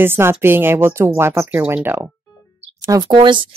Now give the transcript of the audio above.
Is not being able to wipe up your window. Of course,